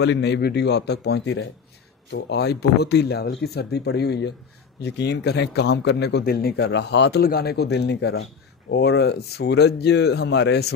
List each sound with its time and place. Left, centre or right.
0.0 s speech: left